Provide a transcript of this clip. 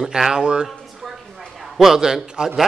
An hour. He's working right now. Well, then,